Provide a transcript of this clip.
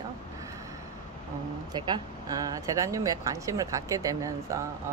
제가 제라늄에 관심을 갖게 되면서.